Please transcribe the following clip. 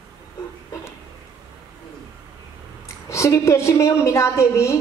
Shri Peshimayum Meena Devi.